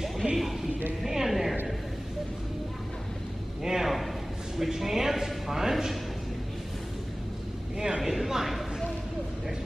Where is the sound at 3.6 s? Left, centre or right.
Centre.